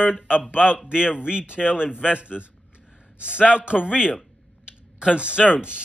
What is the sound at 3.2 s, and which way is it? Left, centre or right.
Speech, right.